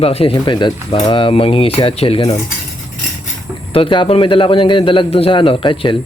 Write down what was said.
Kasi siyempre, baka manghingi si Achel, ganon. Tulad kahapon may dala ko niyang ganyan, dalag dun sa ano, kay Achel.